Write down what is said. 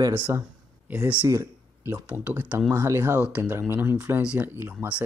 Inversa, es decir, los puntos que están más alejados tendrán menos influencia y los más